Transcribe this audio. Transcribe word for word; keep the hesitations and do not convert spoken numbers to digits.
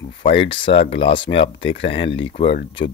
White सा glass में आप देख रहे हैं लिक्विड जो।